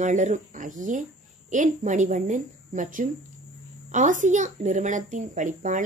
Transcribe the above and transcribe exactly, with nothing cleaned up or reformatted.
ஆகிய என் மணிவண்ணன் மற்றும் ஆசியா நிறுவனத்தின் பணிப்பாளர்.